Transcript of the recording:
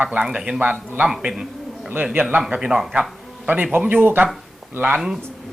พักหลังก็เห็นว่าล่ำเป็นก็เลยเลี่ยนล่ำครับพี่น้องครับ ตอนนี้ผมอยู่กับหลาน